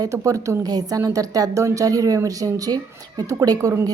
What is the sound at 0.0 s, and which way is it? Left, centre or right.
Speech, right.